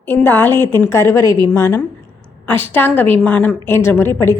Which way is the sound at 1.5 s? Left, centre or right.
Centre.